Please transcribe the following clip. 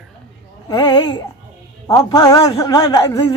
এই অপারেশনের।